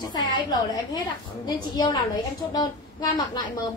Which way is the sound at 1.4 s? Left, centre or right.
Centre.